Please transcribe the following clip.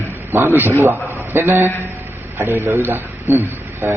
மாமி சொல்லுவா, என்ன? அடே லோகிதா,